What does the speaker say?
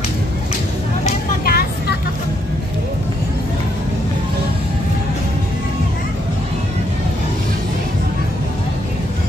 Pag-asa.